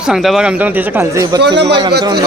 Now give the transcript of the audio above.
सांगता बघा मित्रांनो, त्याच्या खालचे बच्चे बघा मित्रांनो.